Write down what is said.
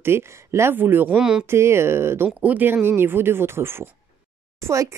Là, vous le remontez donc au dernier niveau de votre four. Une fois.